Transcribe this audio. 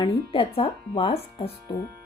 आणि त्याचा वास असतो.